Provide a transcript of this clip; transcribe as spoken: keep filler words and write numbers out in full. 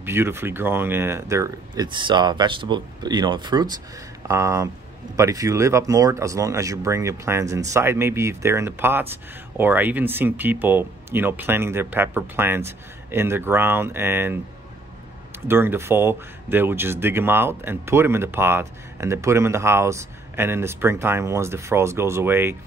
Beautifully growing uh, their its uh, vegetable, you know, fruits. Um, but if you live up north, as long as you bring your plants inside, maybe if they're in the pots, or I even seen people, you know, planting their pepper plants in the ground, and during the fall they would just dig them out and put them in the pot, and they put them in the house, and in the springtime, once the frost goes away,